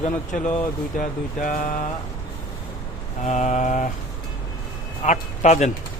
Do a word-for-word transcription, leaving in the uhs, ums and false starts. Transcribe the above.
দেন হচ্ছিল দুইটা দুইটা আহ, আটটা দেন।